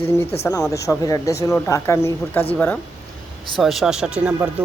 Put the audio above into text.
যদি নিতে চান, আমাদের শপের অ্যাড্রেস হলো ঢাকা মিরপুর কাজীপাড়া 668 নাম্বার।